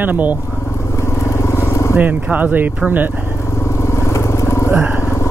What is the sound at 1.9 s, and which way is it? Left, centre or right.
Speech, right.